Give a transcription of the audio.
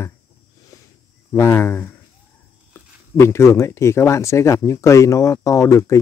Và bình thường ấy thì các bạn sẽ gặp những cây nó to đường kính.